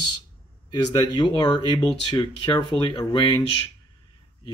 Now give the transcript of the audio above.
Is that you are able to carefully arrange